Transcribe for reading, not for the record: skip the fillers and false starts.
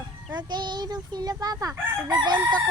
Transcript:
Nagkaiinom sila Papa. Ibibenta ko.